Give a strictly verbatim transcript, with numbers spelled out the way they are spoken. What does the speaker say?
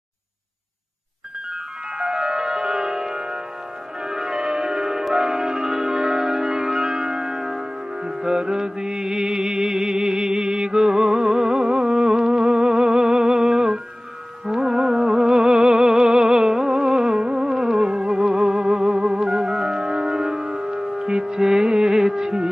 দরদি গো, কি চেয়েছি।